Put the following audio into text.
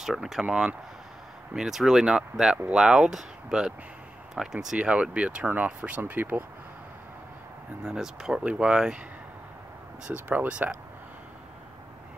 Starting to come on. I mean, it's really not that loud, but I can see how it'd be a turnoff for some people. And that is partly why this is probably sat.